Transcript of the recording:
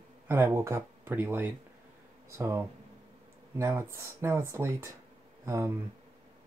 And I woke up pretty late, so now it's late.